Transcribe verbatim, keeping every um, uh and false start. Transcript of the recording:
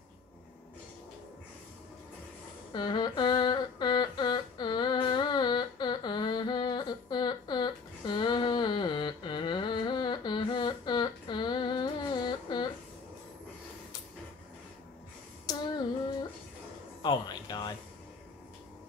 Oh my god.